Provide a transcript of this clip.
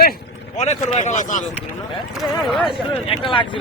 অনেকক্ষণ একটা লাগছিল।